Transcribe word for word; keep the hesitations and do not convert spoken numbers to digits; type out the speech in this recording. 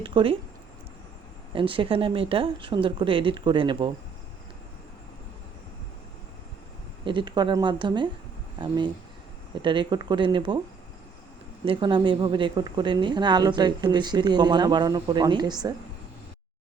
করি, সেখানে আমি এটা সুন্দর করে এডিট করে নেব। এডিট করার মাধ্যমে আমি এটা রেকর্ড করে নেব। দেখুন, আমি এভাবে রেকর্ড করে নিই। এখানে আলোটা একটু বেশি দিয়ে কমানো বাড়ানো করে নিই।